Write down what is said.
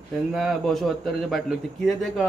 तेन्ना अश्यो तरेच्यो बाटल्यो ते कितें तें.